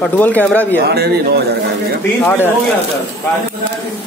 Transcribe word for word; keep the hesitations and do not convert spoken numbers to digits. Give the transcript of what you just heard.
और dual camera भी है। आठ है नहीं, नौ हजार का है भैया। आठ हजार। हो गया सर।